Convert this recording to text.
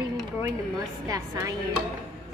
Even growing the mustache I am.